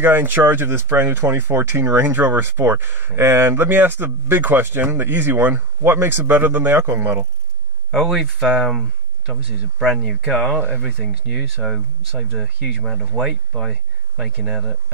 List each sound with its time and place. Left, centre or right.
0.0 s speech: right
7.9 s speech: centre